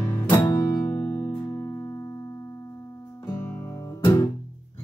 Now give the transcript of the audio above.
(no speech)